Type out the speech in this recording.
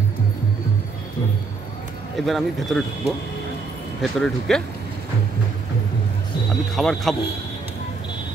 এবার আমি ভেতরে ঢুকবো, ভেতরে ঢুকে আমি খাবার খাবো।